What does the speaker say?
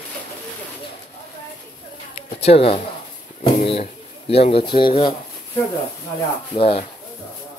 这个，两个这个。这个哪俩？对。